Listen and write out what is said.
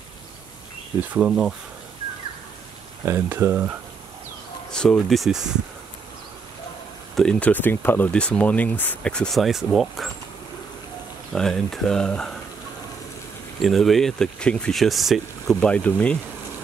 It's flown off. And so this is the interesting part of this morning's exercise walk. And in a way, the kingfisher said goodbye to me.